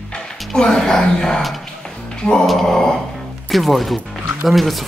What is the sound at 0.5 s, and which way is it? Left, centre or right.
Speech, centre.